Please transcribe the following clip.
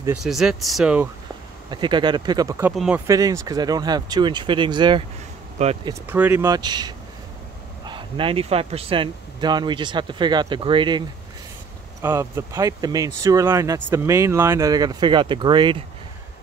This is it. So I think I got to pick up a couple more fittings because I don't have 2-inch fittings there, but it's pretty much 95% done. We just have to figure out the grading of the pipe, the main sewer line. That's the main line that I got to figure out the grade.